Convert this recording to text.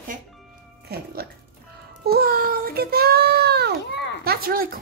Okay, look. Whoa, look at that. Yeah. That's really cool.